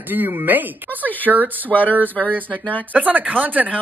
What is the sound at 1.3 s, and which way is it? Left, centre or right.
Speech, centre.